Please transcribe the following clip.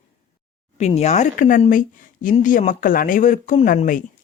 பின் யாருக்கு நன்மை? இந்திய மக்கள் அனைவருக்கும் நன்மை.